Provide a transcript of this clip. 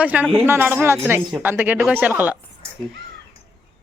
అనుకుంటున్నావు, నడుములు వచ్చినాయి అంత గడ్డి కోసి చిలకలు.